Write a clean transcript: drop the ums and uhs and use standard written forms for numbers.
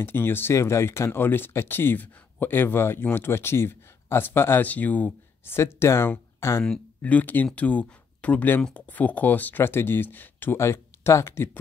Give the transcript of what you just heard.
In yourself that you can always achieve whatever you want to achieve as far as you sit down and look into problem focused strategies to attack the.